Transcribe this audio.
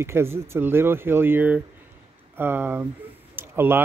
Because it's a little hillier, a lot